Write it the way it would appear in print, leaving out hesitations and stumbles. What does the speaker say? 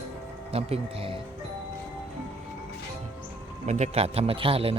น้ำผึ้งแท้ บรรยากาศธรรมชาติเลยนะ